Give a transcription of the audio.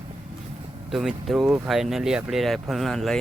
તો મિત્રો, ફાઇનલી આપણે રાઇફલના લઈ.